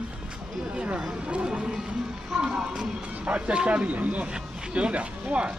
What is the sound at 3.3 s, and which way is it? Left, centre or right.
Speech, right.